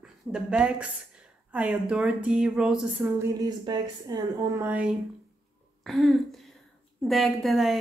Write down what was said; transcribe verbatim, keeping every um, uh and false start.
The bags, I adore the roses and lilies bags, and on my deck that I